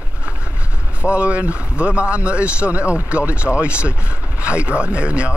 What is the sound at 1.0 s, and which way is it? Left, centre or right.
Speech, centre.